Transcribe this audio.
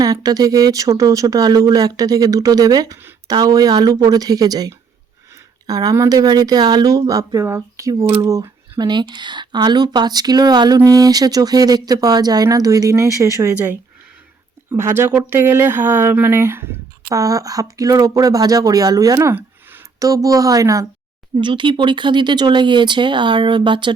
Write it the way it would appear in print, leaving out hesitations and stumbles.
একটা থেকে ছোট ছোট আলুগুলো একটা থেকে দুটো দেবে, তাও ওই আলু পড়ে থেকে যায়। আর আমাদের বাড়িতে আলু, বাপরে বাপ, কী বলবো, মানে আলু 5 কিলো আলু নিয়ে এসে চোখে দেখতে পাওয়া যায় না, 2 দিনেই শেষ হয়ে যায়। ভাজা করতে গেলে মানে হাফ কিলোর ওপরে ভাজা করি আলু, জানো, তবুও হয় না। জুথি পরীক্ষা দিতে চলে গিয়েছে, আর বাচ্চা।